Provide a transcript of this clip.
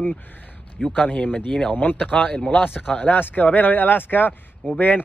يوكون هي مدينة أو منطقة الملاصقه الاسكا، ما بينها وبين الاسكا وبين.